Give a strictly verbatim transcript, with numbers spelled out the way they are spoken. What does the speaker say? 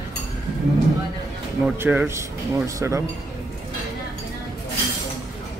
More chairs, more setup.